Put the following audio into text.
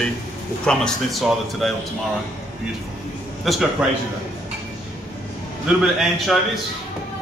We'll crumb a schnitzel either today or tomorrow. Beautiful. Let's go crazy though. A little bit of anchovies.